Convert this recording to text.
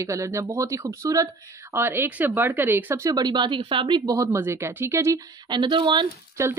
Colour हैं, बहुत ही खूबसूरत और एक से बढ़कर एक। सबसे बड़ी बात है कि फैब्रिक बहुत मज़े का है, ठीक है जी। अनदर वन चलते।